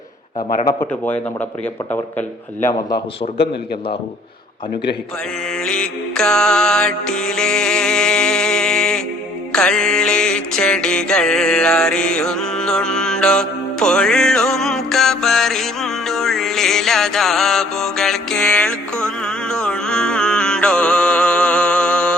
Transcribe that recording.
മരണപ്പെട്ടു പോയ നമ്മുടെ പ്രിയപ്പെട്ടവർക്കെല്ലാം അള്ളാഹു സ്വർഗം നൽകി അള്ളാഹു അനുഗ്രഹിക്കട്ടെ. പള്ളിക്കാട്ടിലെ കള്ളിച്ചെടികൾ അറിയുന്നുണ്ടോ? പൊള്ളും കബറിനുള്ളിലതാബുകൾ കേൾക്കുന്നുണ്ടോ?